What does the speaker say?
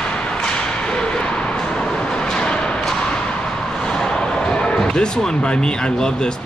This one by me, I love this.